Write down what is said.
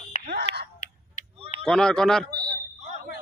Corner, corner.